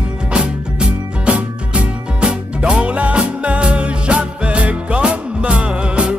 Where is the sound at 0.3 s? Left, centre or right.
Right.